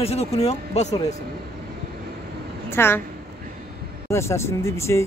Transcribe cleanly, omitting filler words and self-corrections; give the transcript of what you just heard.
Dokunuyorum. Bas oraya şimdi. Tamam. Arkadaşlar şimdi bir şey.